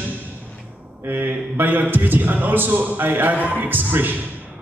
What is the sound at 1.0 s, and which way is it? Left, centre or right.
A man's voice, right.